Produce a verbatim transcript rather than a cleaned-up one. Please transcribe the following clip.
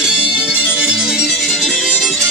(no speech)